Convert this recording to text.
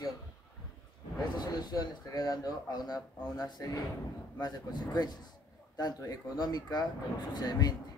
Esta solución estaría dando a una serie más de consecuencias, tanto económica como socialmente.